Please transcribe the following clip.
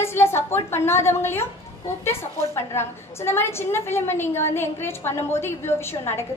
இண்டஸ்ட்ரியில் சப்போர்ட் பண்ணாதவங்களையும் கூப்பிட்டு சப்போர்ட் பண்ணுறாங்க. ஸோ இந்த மாதிரி சின்ன ஃபிலிமை நீங்கள் வந்து என்கரேஜ் பண்ணும்போது இவ்வளோ விஷயம் நடக்குது.